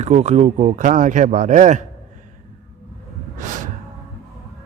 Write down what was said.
ကိုဂလူကို ခန့်အပ်ခဲ့ပါတယ်။